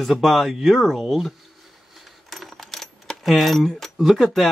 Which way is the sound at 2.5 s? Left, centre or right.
Centre.